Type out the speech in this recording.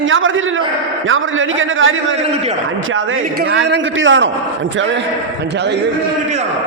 ഞാൻ പറഞ്ഞില്ലല്ലോ, ഞാൻ പറഞ്ഞില്ല. എനിക്ക് എന്റെ കാര്യം സ്ത്രീധനം കിട്ടിയാണോ? അൻഷാദേ, എനിക്ക് സ്ത്രീധനം കിട്ടിയതാണോ? അൻഷാദേ, ഇത് കിട്ടിയതാണോ?